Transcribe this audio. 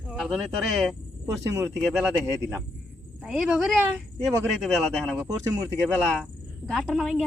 তার জন্য তোরে পশ্চিম মুড় থেকে বেলা দেখে দিলাম। তাই বগরে। এ বকরে তো বেলা দেখা না, পশ্চিম মুড় থেকে বেলা। গাটা না।